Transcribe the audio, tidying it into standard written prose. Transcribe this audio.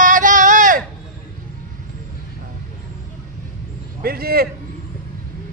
Ada, hei. Pilji.